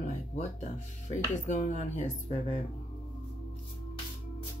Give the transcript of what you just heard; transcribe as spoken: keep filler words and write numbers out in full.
Like, what the freak is going on here, Spirit?